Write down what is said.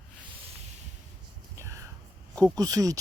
Kokusu.